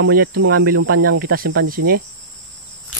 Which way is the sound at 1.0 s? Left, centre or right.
Right.